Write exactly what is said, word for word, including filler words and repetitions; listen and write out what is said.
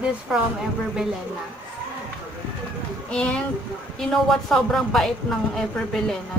This from Ever Bilena. And you know what? Sobrang bait ng Ever Bilena.